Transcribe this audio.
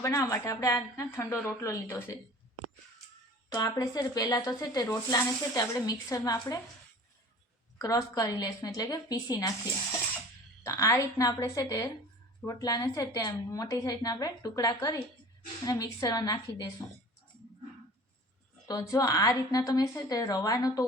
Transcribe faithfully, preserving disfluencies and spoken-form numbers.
બનાવવા માટે આપણે આ રીતના ઠંડો રોટલો લીધો છે. તો આપણે છે પહેલાં તો છે તે રોટલાને છે તે આપણે મિક્સરમાં આપણે ક્રશ કરી લેશું, એટલે કે પીસી નાખીએ. તો આ રીતના આપણે છે તે રોટલાને છે તે મોટી સાઈઝના આપણે ટુકડા કરી અને મિક્સરમાં નાખી દઈશું. તો જો આ રીતના તમે છે તે રવાનો તો